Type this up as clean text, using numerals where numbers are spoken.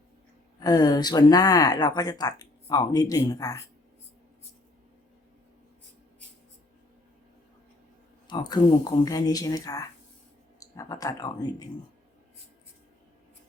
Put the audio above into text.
ส่วนหน้าเราก็จะตัดออกนิดหนึ่งนะคะ พอครึ่งวงกลมแค่นี้ใช่ไหมคะ เราก็ตัดออกนิดหนึ่ง